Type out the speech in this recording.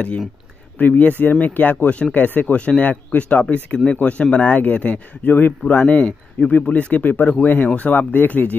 Previous year में क्या question, कैसे क्वेश्चन या किस टॉपिक से कितने क्वेश्चन बनाए गए थे, जो भी पुराने यूपी पुलिस के पेपर हुए हैं वो सब आप देख लीजिए।